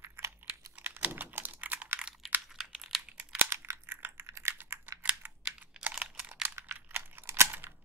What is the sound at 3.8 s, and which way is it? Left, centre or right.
Computer keyboard, right.